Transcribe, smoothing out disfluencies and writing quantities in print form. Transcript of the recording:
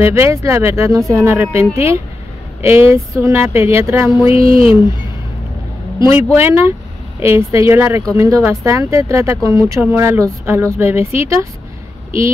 Bebés, la verdad no se van a arrepentir. Es una pediatra muy, muy buena. Yo la recomiendo bastante. Trata con mucho amor a los bebecitos. Y